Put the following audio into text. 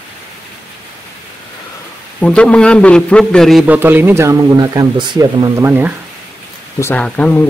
Untuk mengambil plug dari botol ini jangan menggunakan besi ya teman-teman ya. Usahakan.